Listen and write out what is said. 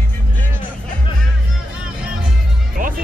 Awesome.